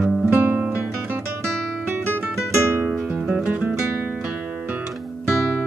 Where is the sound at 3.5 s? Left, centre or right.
Centre.